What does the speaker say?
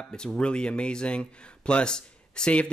It's really amazing. Plus, say if